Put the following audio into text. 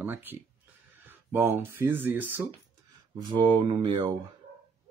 Aqui. Bom, fiz isso. Vou no meu.